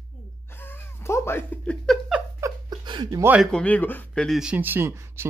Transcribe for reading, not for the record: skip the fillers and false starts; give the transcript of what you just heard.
Toma aí. E morre comigo. Feliz. Tchim, tchim.